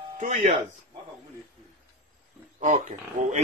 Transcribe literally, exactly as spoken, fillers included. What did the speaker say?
Two years. Okay.